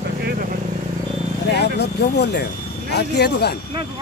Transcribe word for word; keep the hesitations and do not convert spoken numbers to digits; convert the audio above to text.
अरे आप लोग क्यों बोल रहे हो? आपकी है दुकान?